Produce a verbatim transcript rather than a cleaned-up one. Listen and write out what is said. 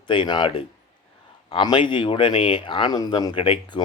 நாடு. அமைதியுடனே ஆனந்தம் கிடைக்கும்.